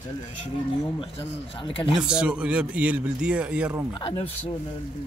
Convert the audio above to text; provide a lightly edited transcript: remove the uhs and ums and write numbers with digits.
حتى 20 يوم وحتى اللي كان نفسه هي البلدية هي الرومية. نفسه.